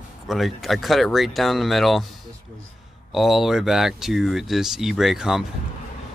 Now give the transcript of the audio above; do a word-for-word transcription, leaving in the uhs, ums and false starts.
But I, I cut it right down the middle, all the way back to this e-brake hump.